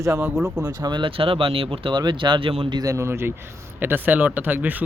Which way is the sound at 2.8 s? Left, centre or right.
Right.